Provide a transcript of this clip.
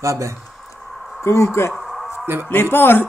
Vabbè. Comunque, le